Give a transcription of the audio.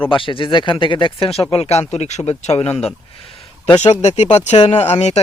প্রবাসে যে যেখান থেকে দেখছেন সকলকে আন্তরিক শুভেচ্ছা অভিনন্দন। দর্শক দেখতে পাচ্ছেন আমি একটা